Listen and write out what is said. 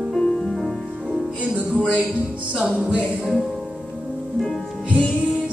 In the great somewhere. He's